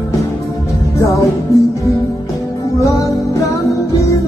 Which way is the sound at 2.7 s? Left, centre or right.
Left.